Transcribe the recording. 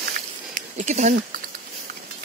Iki tahan.